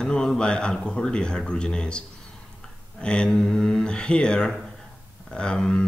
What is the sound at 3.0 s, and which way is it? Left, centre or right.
Speech, centre.